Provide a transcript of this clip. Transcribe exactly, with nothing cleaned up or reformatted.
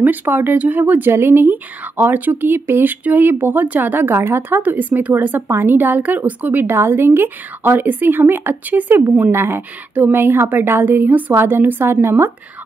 मिर्च पाउडर जो है वो जले नहीं। और चूँकि ये पेस्ट जो है ये बहुत ज़्यादा गाढ़ा था तो इसमें थोड़ा सा पानी डालकर उसको भी डाल देंगे और इसे हमें अच्छे से भूनना है। तो मैं यहाँ पर डाल दे रही हूँ स्वाद अनुसार नमक।